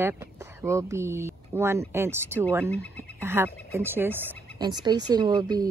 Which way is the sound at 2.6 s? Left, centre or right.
Centre.